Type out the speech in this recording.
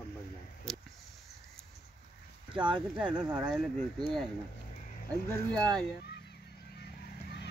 چار کو ڈھہنا سارا ایہہ لپیٹے آ نا۔ ایدھر وی آ۔